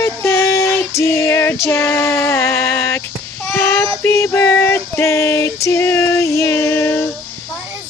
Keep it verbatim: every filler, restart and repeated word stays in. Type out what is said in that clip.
Birthday, dear Jack. Happy birthday to you.